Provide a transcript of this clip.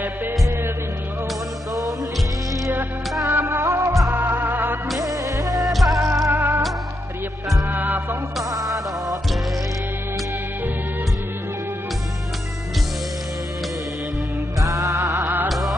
ពេលនេះអូនសូមលាតាមអវាទមេបារៀបការសង្សារដទៃ។ មានការ។